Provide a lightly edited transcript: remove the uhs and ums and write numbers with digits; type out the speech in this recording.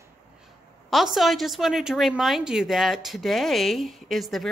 Also, I just wanted to remind you that today is the